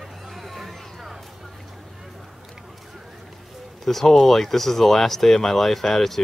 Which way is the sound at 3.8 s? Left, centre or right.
Centre.